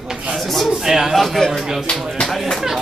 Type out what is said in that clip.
Yeah, I don't know where it goes from there.